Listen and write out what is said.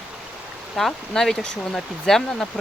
Так? Навіть якщо вона підземна, наприклад.